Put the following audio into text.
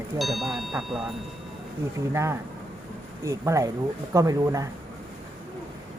เที่ยวแถวบ้านพักร้อน EP หน้า อีกเมื่อไหร่รู้ก็ไม่รู้นะ